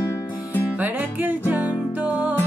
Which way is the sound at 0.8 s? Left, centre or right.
Right.